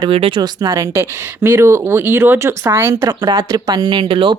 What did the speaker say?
Video చూస్తున్నారంటే మీరు ఈరోజు సాయంత్రం రాత్రి 12 లోపు.